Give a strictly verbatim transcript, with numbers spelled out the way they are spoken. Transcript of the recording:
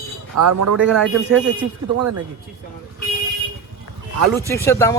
আর মোটামুটি এখানে আইটেম শেষ। এই চিপস কি তোমাদের নাকি? আলু চিপসের দাম।